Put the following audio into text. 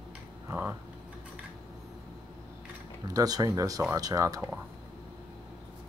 啊？你在吹你的手，还吹他头啊？